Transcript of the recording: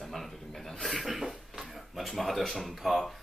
Der Mann unter den Männern. Ja. Manchmal hat er schon ein paar.